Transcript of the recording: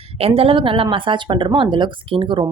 எந்த அளவுக்கு நல்லா மசாஜ் பண்ணுறோமோ அந்தளவுக்கு ஸ்கின்னுக்கு ரொம்ப.